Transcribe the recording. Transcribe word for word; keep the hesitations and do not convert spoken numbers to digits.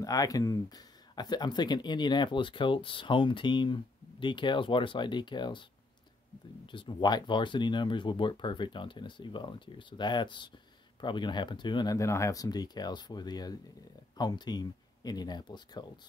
I can, I th- I'm thinking Indianapolis Colts home team decals, waterslide decals, just white varsity numbers would work perfect on Tennessee Volunteers. So that's probably gonna happen too. And then I'll have some decals for the uh, home team Indianapolis Colts.